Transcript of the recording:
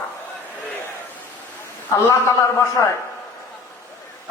আল্লাহ তাআলার ভাষায়।